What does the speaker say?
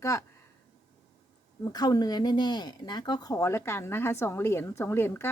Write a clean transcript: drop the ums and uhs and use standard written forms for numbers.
ก็ มันเข้าเนื้อแน่ๆนะก็ขอแล้วกันนะคะ2 เหรียญ2 เหรียญ